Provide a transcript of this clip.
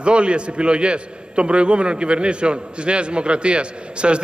Δόλιες επιλογές των προηγούμενων κυβερνήσεων της Νέας Δημοκρατίας σας.